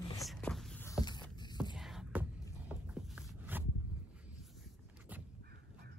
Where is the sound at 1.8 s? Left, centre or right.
Centre.